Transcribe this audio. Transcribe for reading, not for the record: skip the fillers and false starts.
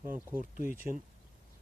Şu an korktuğu için.